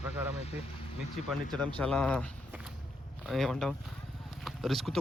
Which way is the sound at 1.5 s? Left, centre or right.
Centre.